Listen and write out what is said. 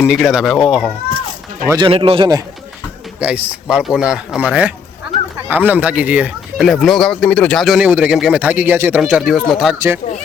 નીકળ્યા હતા ભાઈ. ઓહો, વજન એટલો છે ને ગાઈસ બાળકોના અમારે, હે આમનામ થાકી જઈએ. એટલે વ્લોગ આ વખતે મિત્રો જાજો નહીં ઉતરે, કેમ કે અમે થાકી ગયા છીએ, 3-4 દિવસનો થાક છે.